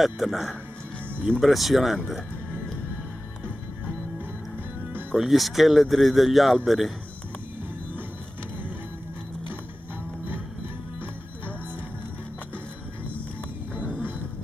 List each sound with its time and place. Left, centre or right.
0.0 s speech: centre
5.1 s speech: centre